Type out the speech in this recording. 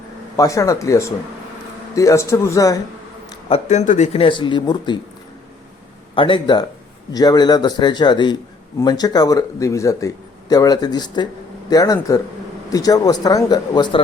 पाषाणातली असून ती अष्टभुजा आहे. अत्यंत देखणी असलेली मूर्ती अनेकदा ज्या वेळेला दसऱ्याच्या आधी मंचकावर देवी जाते त्यावेळेला ते दिसते. त्यानंतर तिच्या वस्त्रांना.